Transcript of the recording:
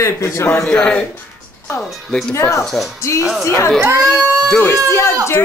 Okay. Oh, no. Lick the fucking toe. Do you see how dirty? Do it. Do you see how dirty?